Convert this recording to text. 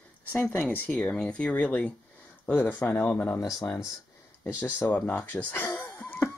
Same thing is here. I mean, if you really look at the front element on this lens, it's just so obnoxious.